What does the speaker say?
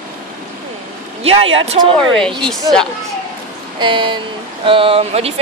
Yaya Toure, he sucks. And a defense.